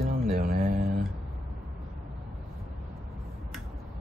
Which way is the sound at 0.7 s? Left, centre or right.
Right.